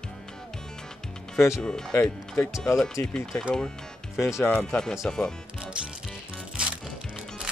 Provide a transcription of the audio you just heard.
Finish. Hey, let TP take over. Finish typing that stuff up.